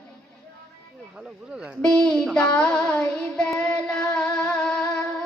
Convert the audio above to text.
ভালো বোঝা যায় না। বিদায় বেলা।